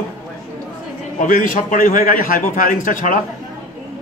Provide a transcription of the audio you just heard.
Obviously সব কটাই হয়ে গেছে হাইপোফ্যারিংসটা ছাড়া।